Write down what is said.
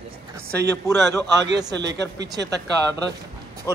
सही है, पूरा है जो आगे से लेकर पीछे तक का आर्डर। और।